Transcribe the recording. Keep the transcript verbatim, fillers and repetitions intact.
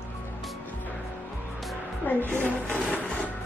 మంచిగా.